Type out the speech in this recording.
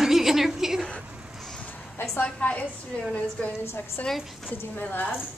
Being interviewed. I saw a cat yesterday when I was going to the tech center to do my lab.